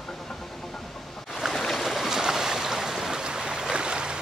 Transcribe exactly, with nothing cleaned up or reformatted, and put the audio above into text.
(no speech)